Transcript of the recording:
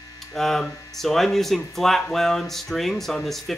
So I'm using flat wound strings on this